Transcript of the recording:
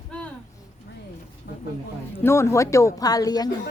นู่นหัวโจกพาเลี้ยง